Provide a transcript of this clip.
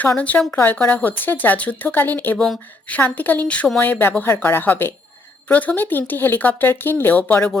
সরঞ্জাম ক্রয় করা হচ্ছে, যা যুদ্ধকালীন এবং শান্তিকালীন সময়ে ব্যবহার করা হবে। প্রথমে 3টি হেলিকপ্টার কিনলেও পরবর্তী।